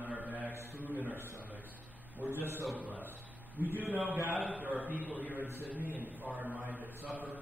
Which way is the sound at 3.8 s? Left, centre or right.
Right.